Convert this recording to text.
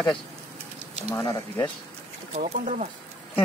Guys. Kemana tadi guys? Bawa kontrol mas.